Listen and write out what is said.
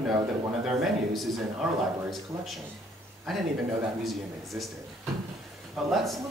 Know that one of their menus is in our library's collection. I didn't even know that museum existed. But let's look.